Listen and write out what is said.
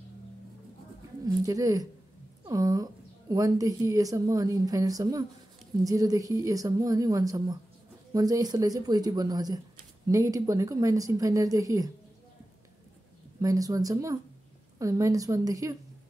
के अरे, वानदेखि एसम्म अनि इन्फाइनाइटसम्म, जिरोदेखि एसम्म अनि वानसम्म। मैले चाहिँ यस्तोलाई चाहिँ पोजिटिभ भन्नु खोजेँ। नेगेटिभ भनेको माइनस इन्फाइनाइटदेखि माइनस वानसम्म अनि माइनस वानदेखि।